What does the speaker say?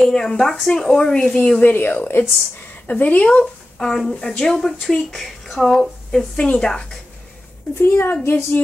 An unboxing or review video. It's a video on a jailbreak tweak called Infinidock. Infinidock gives you